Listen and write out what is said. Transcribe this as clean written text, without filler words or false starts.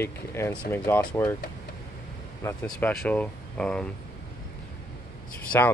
And some exhaust work. Nothing special. Sounds